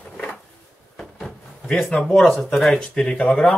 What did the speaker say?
Вес набора составляет 4 кг.